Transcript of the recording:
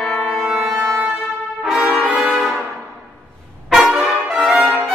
(no speech)